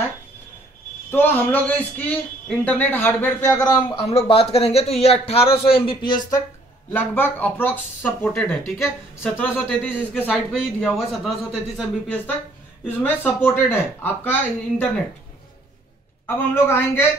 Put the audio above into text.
तो हम लोग इसकी इंटरनेट हार्डवेयर पे अगर हम लोग बात करेंगे तो ये 1800 Mbps तक लगभग अप्रॉक्स सपोर्टेड है, ठीक है। 1733 इसके साइड पे ही दिया हुआ है, 1733 Mbps तक इसमें सपोर्टेड है आपका इंटरनेट। अब हम लोग आएंगे।